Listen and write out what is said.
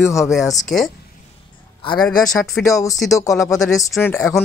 হবে আজকে। আগারগাঁও 60 ফিটে অবস্থিত কলাপাতা রেস্টুরেন্ট এখন।